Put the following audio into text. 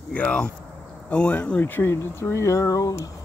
Yeah, I went and retrieved the 3 arrows.